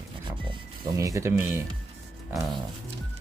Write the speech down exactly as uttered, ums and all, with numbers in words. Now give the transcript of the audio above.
นะครับผม ตรงนี้ก็จะมี เอ่อ